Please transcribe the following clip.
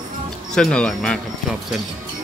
เส้นอร่อยมากครับชอบเส้น